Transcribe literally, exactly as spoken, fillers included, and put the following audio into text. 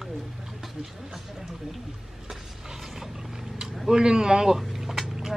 Uling महँगो।